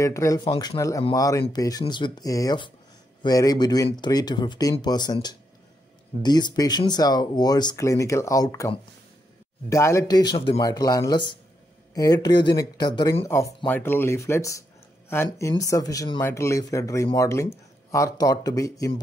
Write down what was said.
Atrial functional MR in patients with AF vary between 3 to 15%. These patients have worse clinical outcome. Dilatation of the mitral annulus, atriogenic tethering of mitral leaflets, and insufficient mitral leaflet remodeling are thought to be important.